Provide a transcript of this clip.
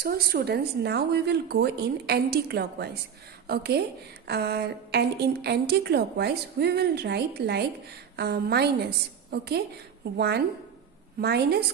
So students, now we will go in anti-clockwise. Okay, and in anti-clockwise we will write like minus, okay, 1 minus.